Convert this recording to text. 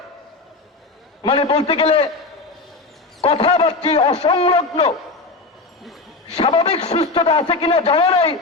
মানে বলতে গেলে কথাবার্তা অসংলগ্ন, স্বাভাবিক সুস্থতা আছে কিনা জানা নাই।